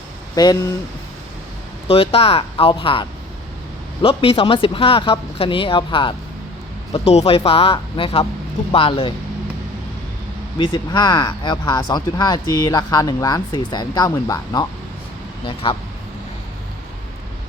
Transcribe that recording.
เป็น Toyota Alphard รถปี 2015 ครับ คันนี้ Alphard ประตูไฟฟ้านะครับ ทุกบานเลย V15 Alphard 2.5G ราคา 1,490,000 บาทเนาะนะครับ